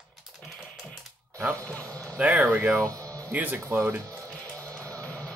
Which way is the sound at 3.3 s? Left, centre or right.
Right.